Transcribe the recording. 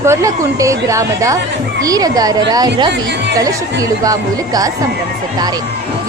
ಕೊರ್ಲಕುಂಟೆ ಗ್ರಾಮದ ಈರಗಾರರ ರವಿ ಕಳಶ ಕೀಳುವ ಮೂಲಕ ಸಂಭ್ರಮಿಸಿದ್ದಾರೆ.